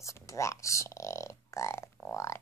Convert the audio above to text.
Especially good one.